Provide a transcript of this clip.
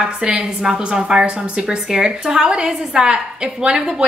Accident, his mouth was on fire, so I'm super scared. So how it is is that if one of the boys